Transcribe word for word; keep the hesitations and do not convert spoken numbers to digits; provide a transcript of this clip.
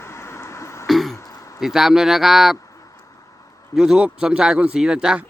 ติดตามด้วยนะครับ YouTube สมชายคนศรีนะจ๊ะ